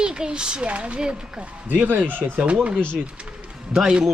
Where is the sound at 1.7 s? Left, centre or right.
Right.